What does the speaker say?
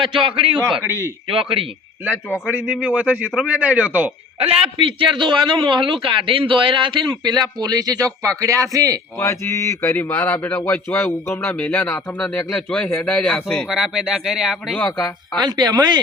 ચોકડી ઉપર. ચોકડી. ચોકડી. એટલે ચોકડી ની મેં ઓય ક્ષેત્રમાં હેડાડ્યો તો. એટલે આ પિક્ચર જોવાનું મોહલું કાઢીને જોઈ રહ્યા છે ને પેલા પોલીસે ચોક પકડ્યા છે. પછી કરી મારા બેટા ઓય ચોય ઉગમણા મેલ્યા નાથમણા નેકલે ચોય હેડાડ્યા છે. છોકરા પેદા કરે આપણે. જો કા. અને પેમય.